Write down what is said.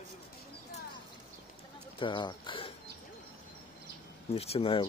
Так. Нефтяная.